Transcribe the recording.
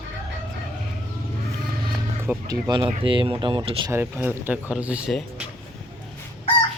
খোপটি বানাতে মোটামুটি 5,500 টাকা খরচ হয়েছে।